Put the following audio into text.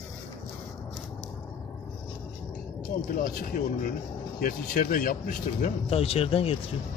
Komple açık ya onun önü. Gerçi içeriden yapmıştır, değil mi? Ta içeriden getiriyor.